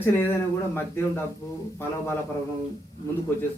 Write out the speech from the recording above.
ఏదైనా కూడా మద్యం, డబ్బు, ప్రలోభాల పరంగా ముందుకు వచ్చేస్తుంది.